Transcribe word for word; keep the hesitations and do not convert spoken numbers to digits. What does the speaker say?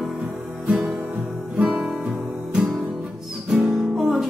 Onde